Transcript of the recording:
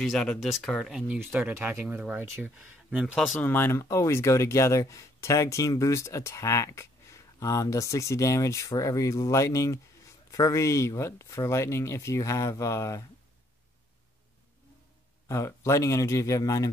Out of discard, and you start attacking with a Raichu. And then Plusle and Minun always go together. Tag Team Boost Attack. Does 60 damage for every lightning. For every, what? For lightning if you have, lightning energy if you have Minun.